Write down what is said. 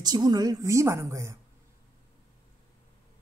지분을 위임하는 거예요.